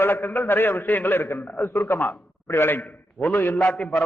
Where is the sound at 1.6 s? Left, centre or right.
Left.